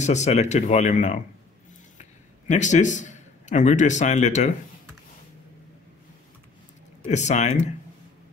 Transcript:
It's a selected volume now. Next is I'm going to assign letter, assign.